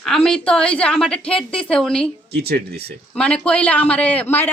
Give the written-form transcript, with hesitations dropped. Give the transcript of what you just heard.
আমি তো এই যে আমারে ঠেট দিছে উনি। কি থ্রেট দিছে? মানে কইলে আমারে মাইরা।